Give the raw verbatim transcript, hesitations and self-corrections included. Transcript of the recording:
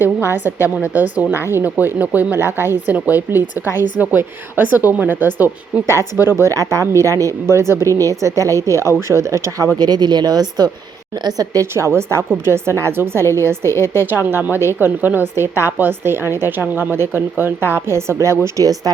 तेव्हा सत्या म्हणत असतो, नाही नकोय नकोय, मला काहीच नकोय, प्लीज काहीच नकोय, असं तो म्हणत असतो. त्याचबरोबर आता मीराने बळजबरीनेच त्याला इथे औषध, चहा वगैरे दिलेलं असतं. सत्याची अवस्था खूप जास्त नाजूक झालेली असते. त्याच्या अंगामध्ये कणकण असते, ताप असते आणि त्याच्या अंगामध्ये कणकण, ताप ह्या सगळ्या गोष्टी असतात.